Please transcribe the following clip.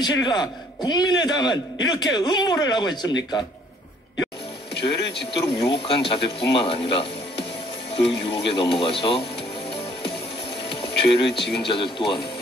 실과 국민의당은 이렇게 음모를 하고 있습니까? 죄를 짓도록 유혹한 자들뿐만 아니라 그 유혹에 넘어가서 죄를 지은 자들 또한.